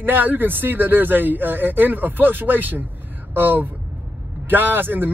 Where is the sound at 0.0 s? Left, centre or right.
Right.